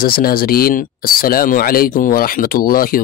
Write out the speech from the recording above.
नाज़रीन, अस्सलामु अलैकुम व रहमतुल्लाहि।